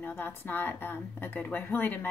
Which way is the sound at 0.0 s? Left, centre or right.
Left.